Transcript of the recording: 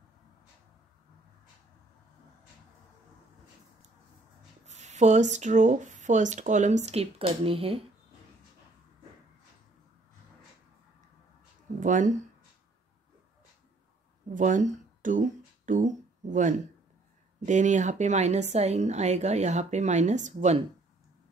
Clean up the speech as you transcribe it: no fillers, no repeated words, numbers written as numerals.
First row first column skip करनी है। 1 1 2 2 1, then यहाँ पे माइनस साइन आएगा, यहाँ पे -1।